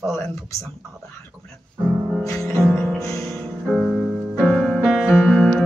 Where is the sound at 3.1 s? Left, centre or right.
Centre.